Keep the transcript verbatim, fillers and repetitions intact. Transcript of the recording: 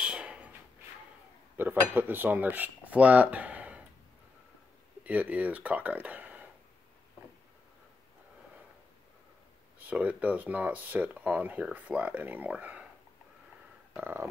But if I put this on there flat, it is cockeyed. So it does not sit on here flat anymore. Um,